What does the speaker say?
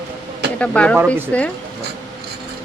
এটা 12 পিসের।